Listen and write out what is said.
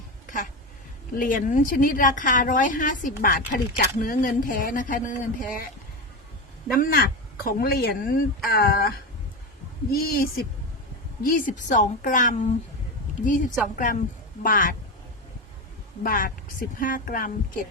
ค่ะ เหรียญชนิดราคา 150 บาทผลิตจากเนื้อเงินแท้นะคะ เนื้อเงินแท้ น้ำหนักของเหรียญ22 กรัม 22 กรัมบาท 15 กรัม